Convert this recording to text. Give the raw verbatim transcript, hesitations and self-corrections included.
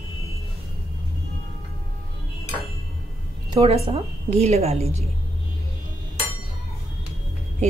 थोड़ा सा घी लगा लीजिए।